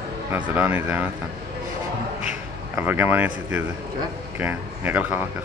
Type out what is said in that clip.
לא, זה לא אני, זה יונתן. אבל גם אני עשיתי את זה. כן? כן, אני אראה לך אחר כך.